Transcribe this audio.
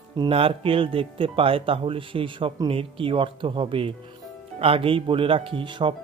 নারকেল দেখতে পায় তাহলে সেই স্বপ্নের কি অর্থ হবে? আগেই বলে রাখি, সব।